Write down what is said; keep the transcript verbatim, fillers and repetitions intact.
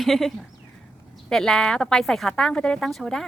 เสร็จแล้วต่อไปใส่ขาตั้งเพื่อจะได้ตั้งโชว์ได้